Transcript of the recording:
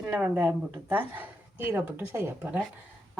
சின்ன வெங்காயம் போட்டு தான் கீரை போட்டு செய்ய போகிறேன்.